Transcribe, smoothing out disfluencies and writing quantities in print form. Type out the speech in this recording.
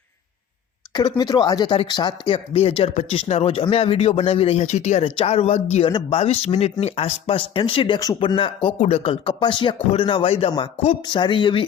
ખેડૂત મિત્રો, આજે તારીખ 7/1/2025ના રોજ અમે આ વિડીયો બનાવી રહ્યા છીએ ત્યારે 4 વાગ્યે અને 22 મિનિટની આસપાસ એનસીડેક્સ ઉપરના કોકુડકલ કપાસિયા ખોળના વાયદામાં ખૂબ સારી એવી